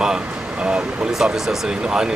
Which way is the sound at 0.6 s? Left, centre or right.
Centre.